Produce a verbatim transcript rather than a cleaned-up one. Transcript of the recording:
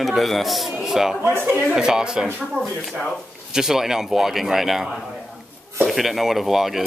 The business, so it's awesome. Just to let you know, I'm vlogging right now. If you didn't know what a vlog is.